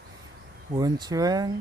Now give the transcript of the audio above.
원추행.